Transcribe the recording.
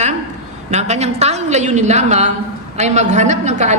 Na ang kanyang tanging layunin lamang ay maghanap ng kaalaman.